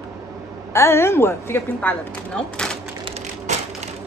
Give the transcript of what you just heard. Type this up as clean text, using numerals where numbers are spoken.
A língua fica pintada, não?